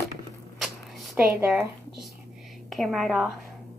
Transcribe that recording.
stay there. Just came right off.